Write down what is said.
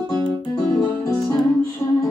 When the sunshine.